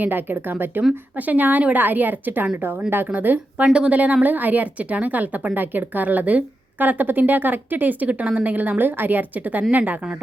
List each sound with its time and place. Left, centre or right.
0.0 s a woman's voice: right